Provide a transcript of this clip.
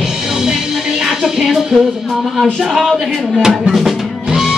Little thing, let me light your candle, 'cause mama, I'm sure hard to handle now.